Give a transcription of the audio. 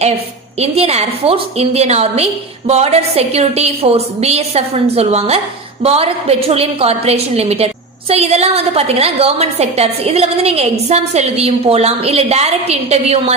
Indian Air Force, Indian Army, Border Security Force BSF சொல்லுவாங்க, Bharat Petroleum Corporation Limited. So இதெல்லாம் வந்து பாத்தீங்கன்னா government sectors. இதுல வந்து நீங்க எக்ஸாம்ஸ் எழுதியும் போகலாம், இல்ல டைரக்ட் இன்டர்வியூ.